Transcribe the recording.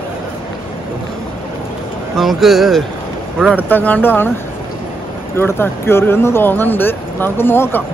നമുക്ക് ഇവിടെ അടുത്തെങ്ങാണ്ടാണ് ഇവിടുത്തെ അക്വേറിയം എന്ന് തോന്നുന്നുണ്ട്. നമുക്ക് നോക്കാം.